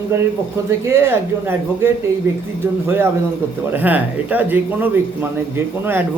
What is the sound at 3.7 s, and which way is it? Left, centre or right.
Speech, centre.